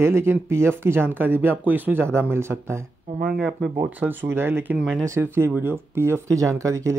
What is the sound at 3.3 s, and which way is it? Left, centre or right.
Speech, centre.